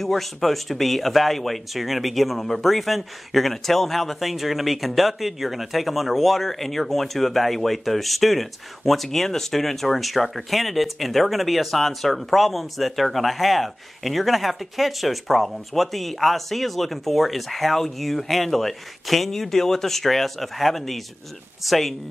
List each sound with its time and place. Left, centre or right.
0.0 s speech: centre